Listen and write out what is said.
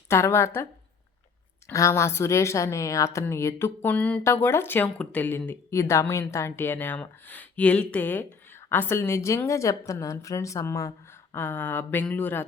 తర్వాత ఆమె సురేష్ అనే అతన్ని ఎత్తుక్కుంటా కూడా చీమకుర్తి వెళ్ళింది ఈ దమయంతి ఆంటీ అనే ఆమె. వెళ్తే అసలు నిజంగా చెప్తున్నాను ఫ్రెండ్స్, అమ్మ బెంగళూరు.